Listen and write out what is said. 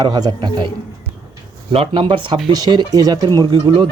12,000 টাকায়। Lot number 26-এর এ জাতের মুরগিগুলো।